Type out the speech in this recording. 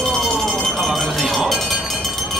かわかりませんよ。